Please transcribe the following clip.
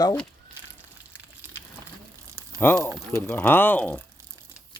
เก่า เฮ้า เพื่อนก็เฮ้า